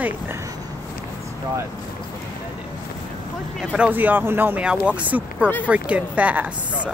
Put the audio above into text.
And for those of y'all who know me, I walk super freaking fast.